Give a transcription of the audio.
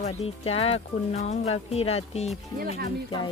วัสดีจ้าคุณน้องลาพี่ราตรีพี่ดีใจ